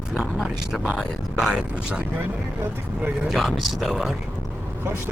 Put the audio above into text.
Falan var işte gayet, gayet güzel. Yaylaya geldik buraya. Camisi de var. Kaç